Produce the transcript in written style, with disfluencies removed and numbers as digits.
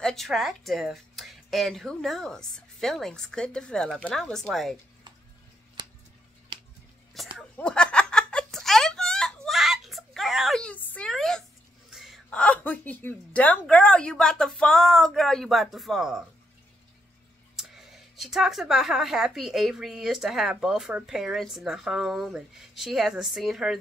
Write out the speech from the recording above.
Attractive. And who knows, feelings could develop. And I was like, what? Ava? What? Girl, are you serious? Oh, you dumb girl. You about to fall, girl. You about to fall. She talks about how happy Avery is to have both her parents in the home, and she hasn't seen her